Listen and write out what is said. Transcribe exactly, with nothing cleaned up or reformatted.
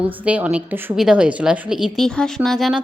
বুঝতে অনেকটা সুবিধা হয়েছিল। আসলে ইতিহাস না জানা।